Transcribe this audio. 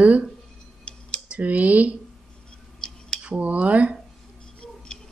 3, 4.